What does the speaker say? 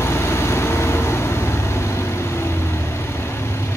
(no speech)